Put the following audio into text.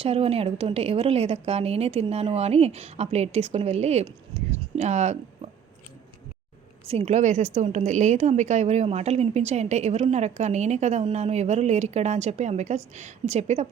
అని అడుగుతుంటే, ఎవరు లేదక్క నేనే తిన్నాను అని ఆ ప్లేట్ తీసుకుని వెళ్ళి సింక్లో వేసేస్తూ ఉంటుంది. లేదు అంబిక, ఎవరి మాటలు వినిపించాయంటే, ఎవరున్నారక్క నేనే కదా ఉన్నాను, ఎవరు లేరు ఇక్కడ అని చెప్పి అంబిక చెప్పి.